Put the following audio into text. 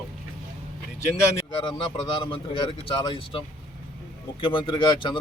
నిజంగా గారన్నా ప్రధానమంత్రి గారికి చాలా ఇష్టం. ముఖ్యమంత్రిగా చంద్ర.